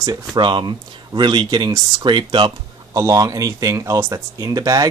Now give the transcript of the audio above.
It from really getting scraped up along anything else that's in the bag.